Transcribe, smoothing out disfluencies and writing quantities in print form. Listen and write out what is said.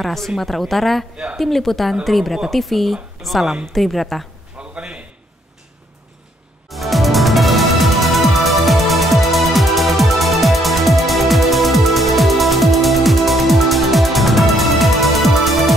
Sumatera Utara, Tim Liputan Tribrata TV, Salam Tribrata.